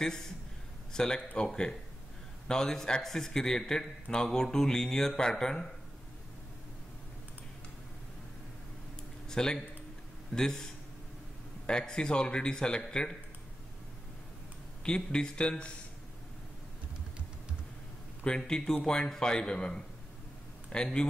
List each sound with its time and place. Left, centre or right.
0.9 s a man's voice: centre
9.3 s a man's voice: centre
14.9 s a man's voice: centre
18.2 s a man's voice: centre